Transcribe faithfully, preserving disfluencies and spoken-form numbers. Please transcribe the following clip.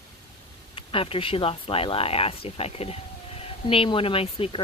After she lost Lila, I asked if I could name one of my sweet girls.